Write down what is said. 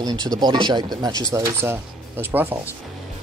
Into the body shape that matches those profiles.